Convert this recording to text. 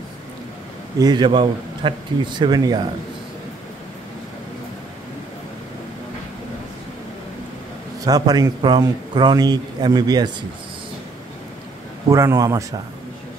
Age about 37 years. Suffering from chronic amoebiasis, পুরানো আমাশা।